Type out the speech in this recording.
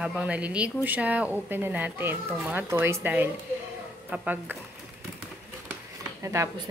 Habang naliligo siya, open na natin itong mga toys dahil kapag natapos na.